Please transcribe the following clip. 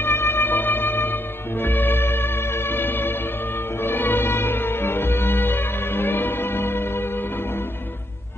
(no speech)